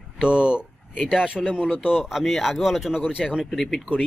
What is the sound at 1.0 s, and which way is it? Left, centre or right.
Speech, centre.